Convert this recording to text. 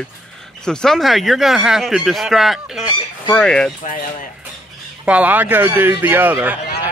So somehow you're going to have to distract Fred while I go do the other.